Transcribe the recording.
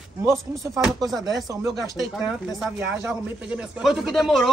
Moço, como você faz uma coisa dessa? O meu gastei tanto nessa viagem, arrumei, peguei minhas coisas. Foi tu que demorou.